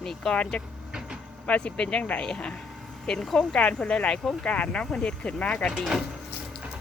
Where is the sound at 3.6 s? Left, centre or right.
Left.